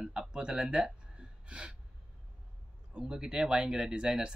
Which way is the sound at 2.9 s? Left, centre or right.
Centre.